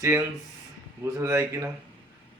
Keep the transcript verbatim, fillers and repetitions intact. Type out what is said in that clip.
Change বোঝা যায় কিনা।